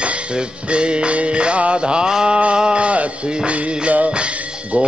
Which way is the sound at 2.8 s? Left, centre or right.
Right.